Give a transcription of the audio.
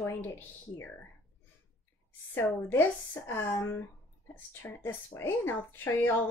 Joined it here. So this, let's turn it this way and I'll show you all.